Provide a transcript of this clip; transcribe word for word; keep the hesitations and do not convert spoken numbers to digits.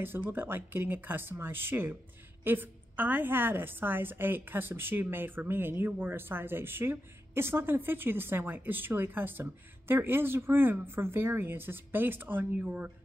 It's a little bit like getting a customized shoe. If I had a size eight custom shoe made for me and you wore a size eight shoe, it's not gonna fit you the same way. It's truly custom. There is room for variance. It's based on your